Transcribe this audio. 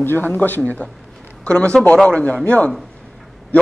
간주한 것입니다. 그러면서 뭐라고 그랬냐면